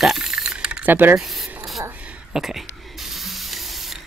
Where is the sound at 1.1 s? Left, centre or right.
Centre.